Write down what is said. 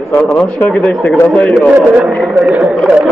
さあ、話しかけてきてくださいよ。